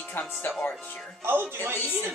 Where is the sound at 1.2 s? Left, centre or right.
Right.